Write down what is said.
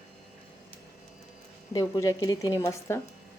देवपूजा केली तिने मस्त.